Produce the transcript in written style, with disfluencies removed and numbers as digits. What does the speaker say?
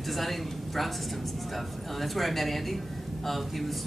Designing ground systems and stuff. That's where I met Andy. He was